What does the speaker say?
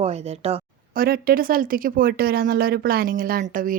പോയത് കേട്ടോ. ഒരൊറ്റൊരു സ്ഥലത്തേക്ക് പോയിട്ട് വരാമെന്നുള്ളൊരു പ്ലാനിങ്ങിലാണ് കേട്ടോ.